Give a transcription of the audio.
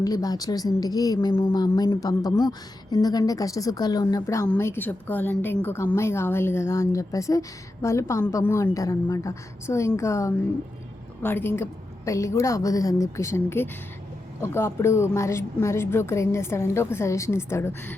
Only bachelors ఇంటికి మేము మా అమ్మాయిని పంపము, ఎందుకంటే కష్ట సుఖాల్లో ఉన్నప్పుడు ఆ అమ్మాయికి చెప్పుకోవాలంటే ఇంకొక అమ్మాయి కావాలి కదా అని చెప్పేసి వాళ్ళు పంపము అంటారనమాట. సో ఇంకా వాడికి ఇంకా పెళ్ళి కూడా అవ్వదు సందీప్ కిషన్కి. ఒక అప్పుడు మ్యారేజ్ బ్రోకర్ ఏం చేస్తాడంటే ఒక సజెషన్ ఇస్తాడు.